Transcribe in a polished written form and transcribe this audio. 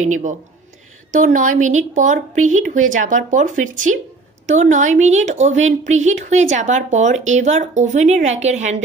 নিব। তো 9 মিনিট পর প্রিহিট হয়ে যাবার পর ফিরছি। তো 9 minute oven preheat হয়ে যাবার পর এবার ওভেনের র্যাকের হ্যান্ডেল।